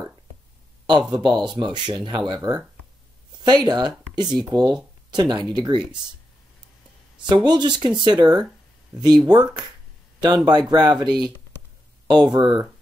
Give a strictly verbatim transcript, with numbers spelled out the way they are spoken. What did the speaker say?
Of the ball's motion, however, theta is equal to ninety degrees. So we'll just consider the work done by gravity over